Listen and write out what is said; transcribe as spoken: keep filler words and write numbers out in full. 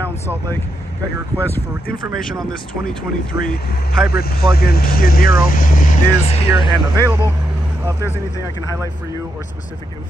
Salt Lake. Got your request for information on this twenty twenty-three hybrid plug-in Kia Niro is here and available. Uh, if there's anything I can highlight for you or specific info,